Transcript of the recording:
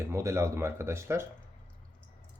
Model aldım arkadaşlar.